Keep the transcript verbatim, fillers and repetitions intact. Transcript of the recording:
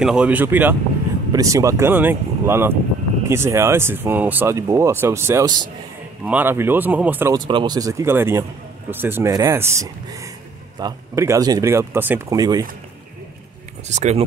Na rua Bijupirá, precinho bacana, né? Lá na quinze reais, vocês vão almoçar de boa, self-service, maravilhoso. Mas vou mostrar outros pra vocês aqui, galerinha, que vocês merecem, tá? Obrigado, gente, obrigado por estar sempre comigo aí. Se inscreve no